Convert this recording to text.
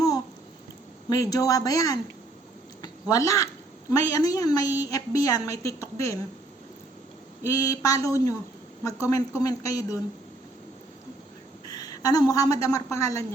Mo, may jowa ba yan? Wala. May ano yan, may FB yan, may TikTok din. I-follow nyo. Mag-comment-comment kayo dun. Ano, Muhammad Amar pangalan niya.